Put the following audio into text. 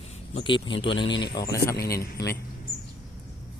เมื่อกี้เห็นตัวหนึ่งนี่ออกแล้วครับนี่นี่เห็นไหม